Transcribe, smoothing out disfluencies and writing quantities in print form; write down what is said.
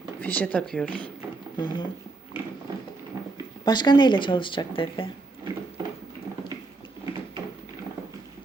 Fişe takıyoruz. Hı hı. Başka neyle çalışacaktı Efe?